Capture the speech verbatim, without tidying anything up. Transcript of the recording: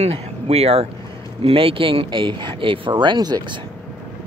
We are making a, a forensics.